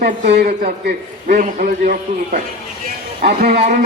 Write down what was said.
হয়ে গেছে আজকে বেগম খালেদা জিয়ার অসুস্থতায়। আপনারা আরো।